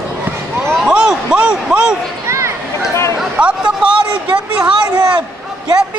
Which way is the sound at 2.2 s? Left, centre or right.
Right.